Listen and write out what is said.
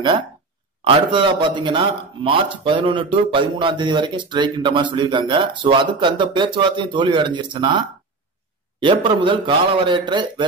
அடுத்ததா பாத்தீங்கன்னா March 11 to 13ஆம் தேதி வரைக்கும் ஸ்ட்ரைக்ன்ற மாதிரி சொல்லியிருக்காங்க. சோ அதுக்கு அந்த பேச்சுவார்த்தையும் தோல்வி அடைஞ்சிருச்சுன்னா ஏப்ரல் முதல் காலவரையற்ற.